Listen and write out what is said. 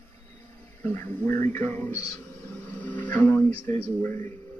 No matter where he goes, how long he stays away.